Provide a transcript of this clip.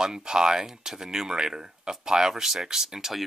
1 pi to the numerator of pi over 6 until you